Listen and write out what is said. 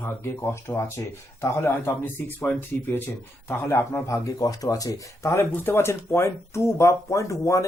ভাগ্যে কষ্ট আছে। তাহলে হয়তো আপনি 6.3 পেয়েছেন, তাহলে আপনার ভাগ্যে কষ্ট আছে। তাহলে বুঝতে পারছেন 0.2 বা 0.1।